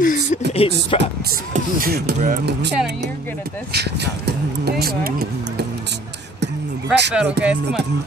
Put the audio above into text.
Aiden rap. Tanner, you're good at this. Not really. Yeah, you are. Rap battle, guys. Come on.